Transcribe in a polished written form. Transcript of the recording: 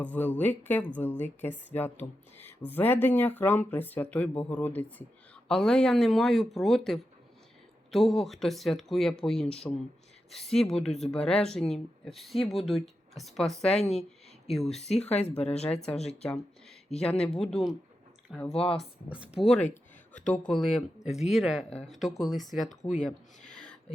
Велике-велике свято. Введення храм Пресвятої Богородиці. Але я не маю проти того, хто святкує по-іншому. Всі будуть збережені, всі будуть спасені, і усі хай збережеться життя. Я не буду вас спорить, хто коли віре, хто коли святкує.